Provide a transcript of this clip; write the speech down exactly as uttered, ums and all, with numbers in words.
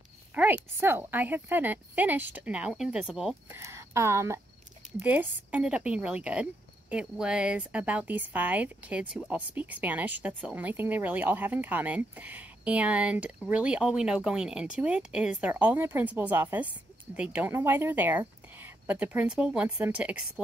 All right, so I have fin- finished Now Invisible. Um, this ended up being really good. It was about these five kids who all speak Spanish. That's the only thing they really all have in common. And really all we know going into it is they're all in the principal's office. They don't know why they're there, but the principal wants them to explain.